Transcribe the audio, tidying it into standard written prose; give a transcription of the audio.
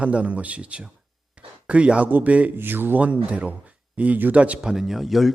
한다는 것이죠. 그 야곱의 유언대로 이 유다 지파는요,